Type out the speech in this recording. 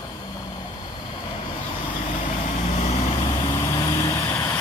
(no speech)